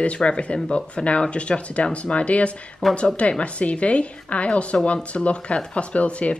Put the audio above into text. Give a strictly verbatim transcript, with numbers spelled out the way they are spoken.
This for everything, but for now I've just jotted down some ideas. I want to update my C V. I also want to look at the possibility of